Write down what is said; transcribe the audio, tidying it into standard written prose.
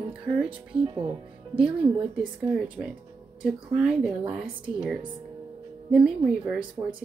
Encourage people dealing with discouragement to cry their last tears. The memory verse for